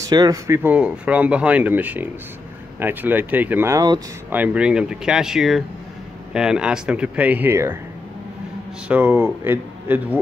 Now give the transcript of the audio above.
Serve people from behind the machines. Actually, I take them out, I bring them to cashier and ask them to pay here. So it